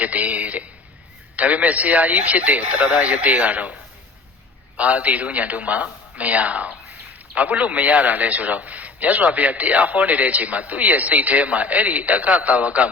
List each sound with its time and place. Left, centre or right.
0.0 s a sound: right
1.4 s a man's voice: right
4.8 s a man's voice: right